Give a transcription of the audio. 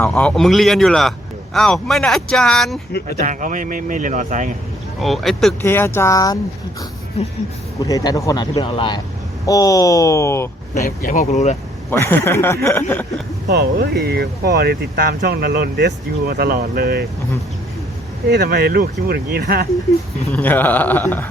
เอามึงเรียนอยู่เหรออ้าวไม่นะอาจารย์ อาจารย์เขาไม่เรียน onsite ไง โอ้ไอตึกเทอาจารย์ กูเทใจทุกคนอ่ะที่เป็นออนไลน์ โอ้ อย่าให้พ่อกูรู้เลย พ่อเอ้ยพ่อเนี่ยติดตามช่องนรนเดสยูมาตลอดเลย เอ๊ะทำไมลูกคิดพูดอย่างนี้นะ